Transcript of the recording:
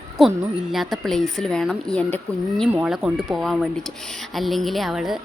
ഒന്നും ഇല്ലാത്ത പ്ലേസിൽ വേണം ഈ എന്റെ കുഞ്ഞു മോളെ കൊണ്ട് പോകാൻ വേണ്ടിയിട്ട്. അല്ലെങ്കിൽ അവൾ.